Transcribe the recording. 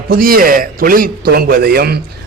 புதிய தொழில் துவங்குவதையும்